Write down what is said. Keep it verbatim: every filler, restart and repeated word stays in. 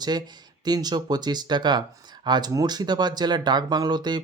তিনশো পঁচিশ টাকা। আজ মুর্শিদাবাদ জেলার ডাকবাংলোতে।